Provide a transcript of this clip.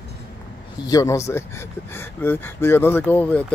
Yo no sé. Digo, no sé cómo me